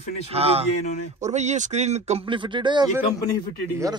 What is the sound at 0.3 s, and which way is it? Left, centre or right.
Speech, centre.